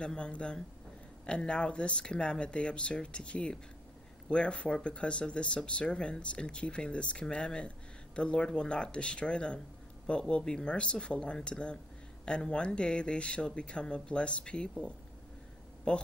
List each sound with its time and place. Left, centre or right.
0.0 s speech: left